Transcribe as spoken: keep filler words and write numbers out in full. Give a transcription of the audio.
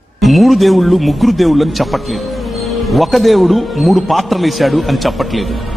మూడు దేవుళ్ళు, ముగ్గురు దేవుళ్ళు అని చెప్పట్లేదు. ఒక దేవుడు మూడు పాత్రలు వేశాడు అని చెప్పట్లేదు.